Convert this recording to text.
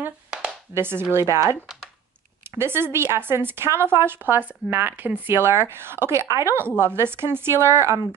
This is really bad. This is the Essence Camouflage Plus Matte Concealer. Okay, I don't love this concealer.